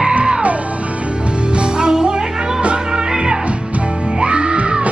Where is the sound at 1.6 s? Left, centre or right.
Right.